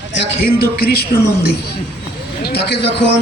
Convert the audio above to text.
এক হিন্দু কৃষ্ণ নন্দী, তাকে যখন